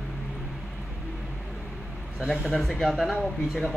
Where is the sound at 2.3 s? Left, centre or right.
Centre.